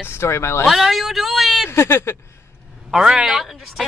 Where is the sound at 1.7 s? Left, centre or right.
Left.